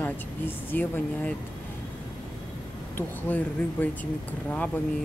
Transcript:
Везде воняет тухлой рыбой, этими крабами.